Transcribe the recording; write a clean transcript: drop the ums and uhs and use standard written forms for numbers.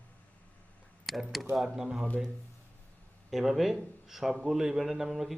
Add to cart নামে হবে। এভাবে সবগুলো ইভেন্টের নামে আমরা কি